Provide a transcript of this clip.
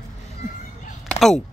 Oh.